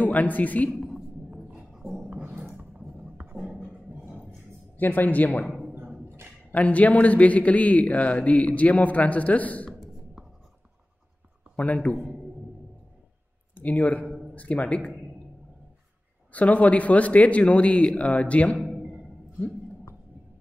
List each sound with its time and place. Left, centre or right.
0.0 s a man's voice: left
0.7 s a sound: centre
1.5 s a sound: centre
4.7 s a man's voice: left
6.5 s a man's voice: left
10.2 s writing: centre
11.5 s a man's voice: left
13.6 s a man's voice: left
16.3 s a man's voice: left